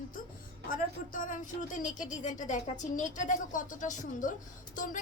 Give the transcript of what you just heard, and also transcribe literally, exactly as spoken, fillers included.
কিন্তু অর্ডার করতে হবে। আমি শুরুতে নেকের ডিজাইনটা দেখাচ্ছি। নেকটা দেখো কতটা সুন্দর। তোমরা।